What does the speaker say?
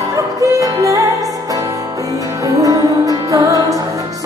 Indestructibles y juntos.